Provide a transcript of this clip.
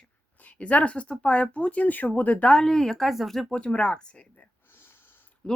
І зараз виступає Путін, що буде далі, якась завжди потім реакція йде.